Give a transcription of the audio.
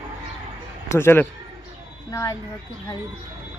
ಶೌಚಾಲಯ? ನಾವು ಅಲ್ಲಿ ಹೋಗ್ತೀವಿ ಹಳಿದು.